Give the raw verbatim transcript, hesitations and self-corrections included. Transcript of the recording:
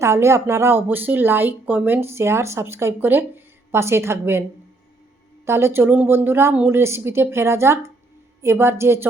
তাহলে আপনারা অবশ্যই like, comment, share, subscribe করে পাশে থাকবেন। তাহলে চলুন বন্ধুরা, মূল রেসিপিতে ফেরা যাক। এবার যে।